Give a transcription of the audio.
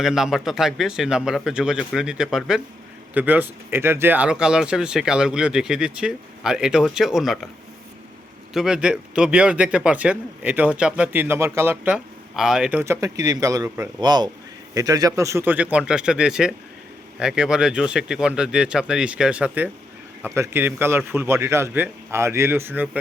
নাম্বারটা থাকবে, সেই নাম্বার আপনি যোগাযোগ করে নিতে পারবেন। তো ভিউয়ার্স, এটার যে আরও কালার আছে আমি সেই কালারগুলিও দেখিয়ে দিচ্ছি। আর এটা হচ্ছে ওড়নাটা। তো ভিউয়ার্স দেখতে পাচ্ছেন, এটা হচ্ছে আপনার 3 নম্বর কালারটা, আর এটা হচ্ছে আপনার ক্রিম কালারের উপরে। ওয়াও, এটার যে আপনার সুতোর যে কন্ট্রাস্টটা দিয়েছে, একেবারে জোস একটি কন্ট্রাস্ট দিয়েছে আপনার স্কোয়ারের সাথে। আপনার ক্রিম কালার ফুল বডিটা আসবে, আর রিয়েল স্টোনের উপরে।